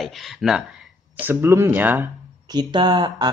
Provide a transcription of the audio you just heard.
Nah, sebelumnya kita